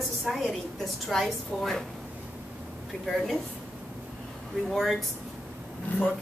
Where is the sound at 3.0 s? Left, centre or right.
Centre.